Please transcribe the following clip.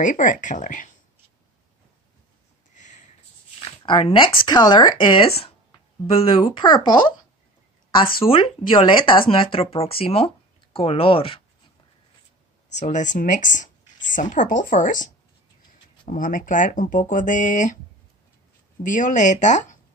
Favorite color. Our next color is blue purple. Azul violeta es nuestro próximo color. So let's mix some purple first. Vamos a mezclar un poco de violeta.